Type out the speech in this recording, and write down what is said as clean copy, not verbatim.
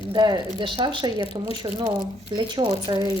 Де дешевше є, тому що, ну, для чого це?